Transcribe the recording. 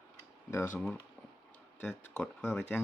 เดี๋ยวสมมุติจะกดเพื่อไปแจ้ง